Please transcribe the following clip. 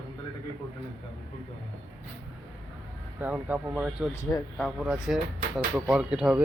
তাহলে এটাকে করে টেনে দিতে হবে, খুলতে হবে। এখন কাপড় মানে চলছে, কাপড় আছে, তারপর কর্কেট হবে।